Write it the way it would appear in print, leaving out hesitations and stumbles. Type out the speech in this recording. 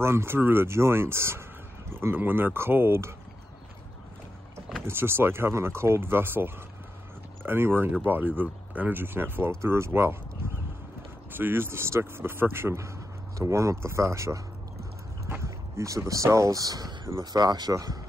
Run through the joints when they're cold. It's just like having a cold vessel anywhere in your body. The energy can't flow through as well. So you use the stick for the friction to warm up the fascia. Each of the cells in the fascia.